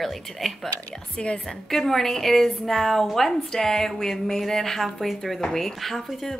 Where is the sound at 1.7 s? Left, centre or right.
Centre.